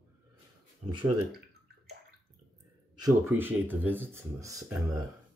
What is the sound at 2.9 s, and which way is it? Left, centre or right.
Speech, centre.